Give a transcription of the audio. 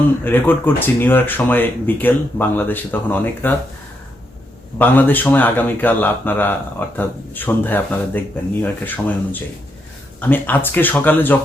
Record করছি new York সময় বিকেল, বাংলাদেশে তখন অনেক রাত। বাংলাদেশ সময় আগামীকাল আপনারা, অর্থাৎ সন্ধ্যায় আপনারা দেখবেন নিউ ইয়র্কের সময় অনুযায়ী। আমি আজকে সকালে যখন